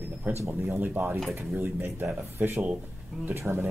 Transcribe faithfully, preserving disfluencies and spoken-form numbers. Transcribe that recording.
The principal, and the only body that can really make that official determination.